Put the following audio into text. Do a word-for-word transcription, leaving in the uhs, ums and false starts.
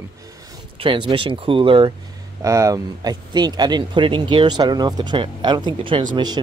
Transmission cooler. Um, I think I didn't put it in gear, so I don't know if the tran-, I don't think the transmission